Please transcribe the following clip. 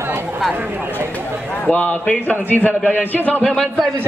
哇，非常精彩的表演，现场的朋友们再次。